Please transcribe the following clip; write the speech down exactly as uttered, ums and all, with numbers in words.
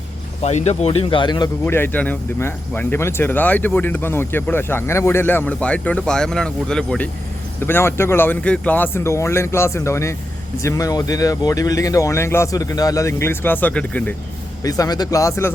അപ്പോൾ അതിന്റെ പൊടിയും കാര്യങ്ങളൊക്കെ കൂടി ആയിട്ടാണ് ഇതിമേ വണ്ടിമേൽ ചെറുതായിട്ട് പൊടിയുണ്ട് ഇപ്പോൾ നോക്കിയപ്പോൾ. പക്ഷേ അങ്ങനെ പൊടിയല്ല, നമ്മൾ പായിട്ടുകൊണ്ട് പായമലാണ് കൂടുതൽ പൊടി. ഇതിപ്പോൾ ഞാൻ ഒറ്റക്കുള്ളൂ. അവനക്ക് ക്ലാസ് ഉണ്ട്, ഓൺലൈൻ ക്ലാസ് ഉണ്ട്. അവന് ജിമ്മ് ഇതിന്റെ ബോഡി ബിൽഡിങ്ങിന്റെ ഓൺലൈൻ ക്ലാസ് എടുക്കുന്നുണ്ട്, അല്ലാതെ ഇംഗ്ലീഷ് ക്ലാസ്സൊക്കെ എടുക്കുന്നുണ്ട്. അപ്പോൾ ഈ സമയത്ത് ക്ലാസ്സിലെ.